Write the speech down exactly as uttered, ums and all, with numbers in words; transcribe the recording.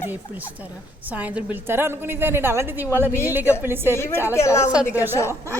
రేపు పిలుస్తారా, సాయంత్రం పిలుస్తారా అనుకునేదా నేను. అలాంటిది ఇవాళ రియల్గా పిలిచారు. చాలా ఈవిడకి ఎలా చాలా ఉంది కదా? సంతోషం.